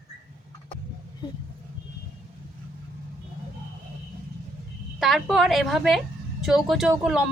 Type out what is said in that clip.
তারপর এভাবে চৌকো চৌকো লম্বা।